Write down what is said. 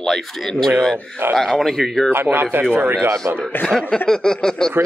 Lifed into it. I want to hear your point of view on this. Godmother.